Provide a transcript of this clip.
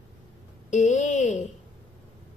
A.